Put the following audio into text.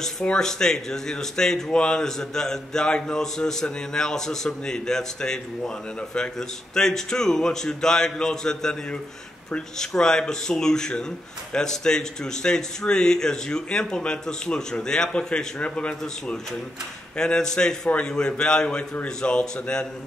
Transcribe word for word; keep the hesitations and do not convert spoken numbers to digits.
Four stages. You know, stage one is the di- diagnosis and the analysis of need. That's stage one. In effect, it's stage two, once you diagnose it, then you prescribe a solution. That's stage two. Stage three is you implement the solution, or the application, or implement the solution. And then stage four, you evaluate the results, and then